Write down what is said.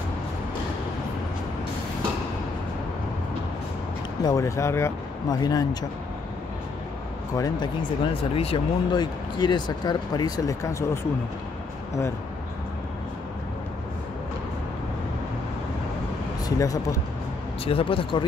La bola es larga, más bien ancha. 40-15 con el servicio Mundo y quiere sacar París el descanso 2-1. A ver. Si las apuestas corridas.